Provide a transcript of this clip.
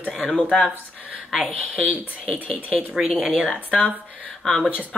Animal deaths. I hate, hate, hate, hate reading any of that stuff, which is